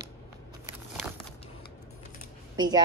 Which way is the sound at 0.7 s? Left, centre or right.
Centre.